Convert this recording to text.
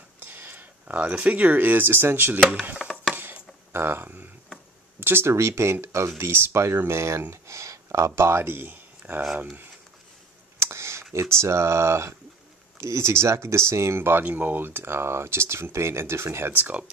The figure is essentially just a repaint of the Spider-Man body. It's exactly the same body mold, just different paint and different head sculpt.